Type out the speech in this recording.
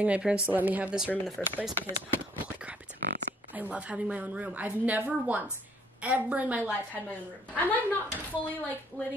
My parents to let me have this room in the first place because holy crap, it's amazing. I love having my own room. I've never once ever in my life had my own room. I'm like not fully like living.